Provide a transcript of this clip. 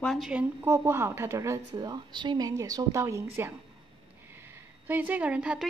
完全过不好他的日子哦，睡眠也受到影响。所以这个人他对。